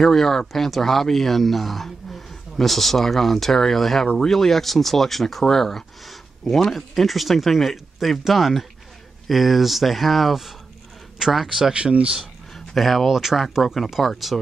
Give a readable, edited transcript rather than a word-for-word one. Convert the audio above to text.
Here we are at Panther Hobby in Mississauga, Ontario. They have a really excellent selection of Carrera. One interesting thing that they've done is they have track sections. They have all the track broken apart. So